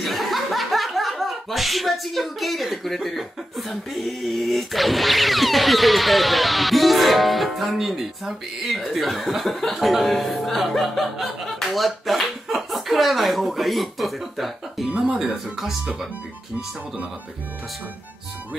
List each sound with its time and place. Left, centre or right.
0.0 s speech: centre
14.9 s speech: right